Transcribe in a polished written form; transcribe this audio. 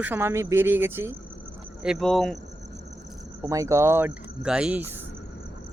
সময় আমি বেরিয়ে গেছি এবং ও মাই গড গাইস।